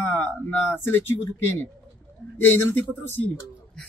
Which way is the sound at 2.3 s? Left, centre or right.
Left.